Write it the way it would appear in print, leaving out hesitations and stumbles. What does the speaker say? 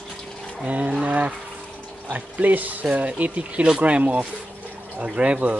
And I placed 80 kilogram of gravel.